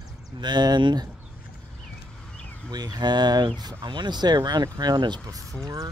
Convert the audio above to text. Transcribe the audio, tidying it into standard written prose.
Then we have, I want to say Around the Crown is before.